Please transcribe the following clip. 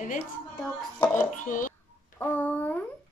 Evet. 90. 30. 10.